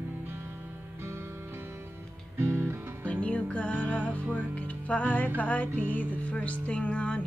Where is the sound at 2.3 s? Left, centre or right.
Right.